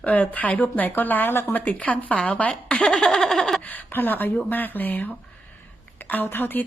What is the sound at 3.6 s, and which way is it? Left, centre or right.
Speech, left.